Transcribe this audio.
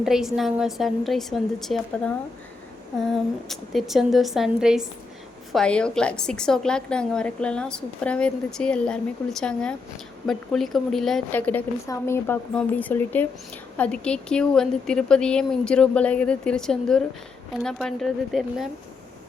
Sunrise, நாங்கள் sunrise வந்துச்சு அப்போ தான். Tiruchendur sunrise 5 o'clock 6 o'clock நாங்கள் வரக்குள்ளலாம் சூப்பராகவே இருந்துச்சு. எல்லாருமே குளித்தாங்க. பட் குளிக்க முடியல. டக்கு டக்குன்னு சாமியை பார்க்கணும் அப்படின்னு சொல்லிட்டு அதுக்கே க்யூ வந்து திருப்பதியே மிஞ்சிரும் போல இருக்குது திருச்செந்தூர். என்ன பண்ணுறது தெரில.